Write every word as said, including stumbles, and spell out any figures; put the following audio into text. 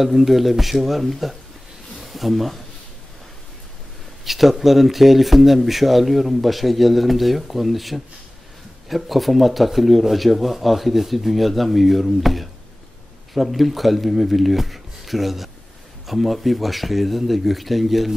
Kalbimde öyle bir şey var mı da? Ama kitapların telifinden bir şey alıyorum, başka gelirim de yok onun için. Hep kafama takılıyor acaba ahireti dünyada mı yiyorum diye. Rabbim kalbimi biliyor şurada. Ama bir başka yerden de gökten gel.